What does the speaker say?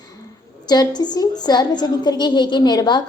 ಚರ್ಚಿಸಿ ಸಾರ್ವಜನಿಕರಿಗೆ ಹೇಗೆ ನೆರವಾಗ.